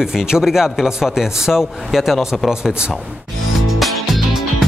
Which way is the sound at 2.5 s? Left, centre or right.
Centre.